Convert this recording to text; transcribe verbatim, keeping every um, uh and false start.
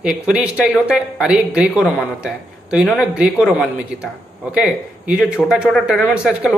एक free style होता है और एक ग्रेको रोमन होता है। तो इन्होंने ग्रेको रोमन में जीता। ओके, ये जो छोटा छोटा टूर्नामेंट्स आजकल।